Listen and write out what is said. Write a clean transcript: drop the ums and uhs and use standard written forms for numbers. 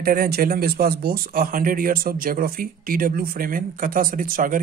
Writer हैं Jhelum Biswas Bose, 100 years of geography, T.W. Freeman, Katha Sarit Sagar.